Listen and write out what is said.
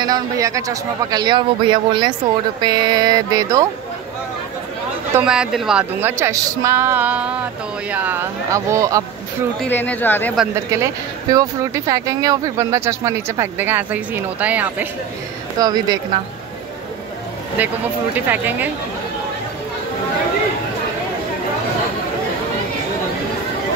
मैंने उन भैया का चश्मा पकड़ लिया और वो भैया बोल रहे हैं 100 रुपये दे दो तो मैं दिलवा दूंगा चश्मा। तो या अब वो अब फ्रूटी लेने जा रहे हैं बंदर के लिए, फिर वो फ्रूटी फेंकेंगे और फिर बंदर चश्मा नीचे फेंक देगा। ऐसा ही सीन होता है यहाँ पे। तो अभी देखना, देखो वो फ्रूटी फेंकेंगे।